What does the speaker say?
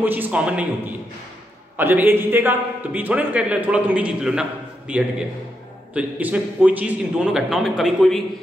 कोई चीज़ कॉमन नहीं होती है। अब जब ए जीतेगा तो बी थोड़े ना कह थोड़ा तुम भी जीत लो ना, बी हट गया। तो इसमें कोई चीज़ इन दोनों घटनाओं में कभी कोई भी।